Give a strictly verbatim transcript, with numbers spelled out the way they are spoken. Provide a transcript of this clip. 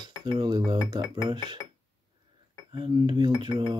Thoroughly load that brush, and we'll draw.